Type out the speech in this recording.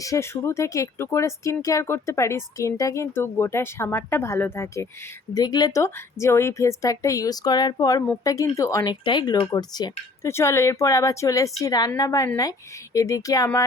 সে শুরু থেকে একটু করে স্কিন কেয়ার করতে পারি, স্কিনটা কিন্তু গোটা সামারটা ভালো থাকে। দেখলে তো যে ওই ফেস প্যাকটা ইউজ করার পর মুখটা কিন্তু অনেকটাই গ্লো করছে। তো চলো এরপর আবার চলে এসেছি রান্না বান্নায়। এদিকে আমার।